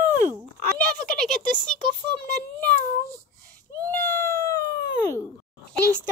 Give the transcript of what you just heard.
I'm never gonna get the secret formula now. No! At least.